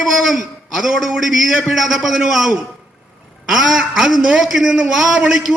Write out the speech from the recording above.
പോകും. അതോടുകൂടി BJPയുടെ അധപ്പതനവും ആവും. അത് നോക്കി നിന്ന് വാ പൊളിക്കുക.